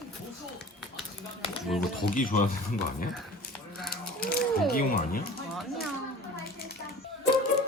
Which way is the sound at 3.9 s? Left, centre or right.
Left.